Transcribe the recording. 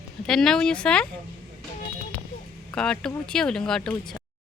അതെന്നാ കുഞ്ഞുസേ? കാട്ടുപൂച്ചയാവൂലും, കാട്ടുപൂച്ച.